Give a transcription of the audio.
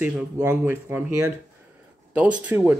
Save a wrong way farmhand. Those two were